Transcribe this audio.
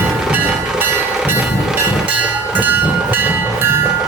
(no speech)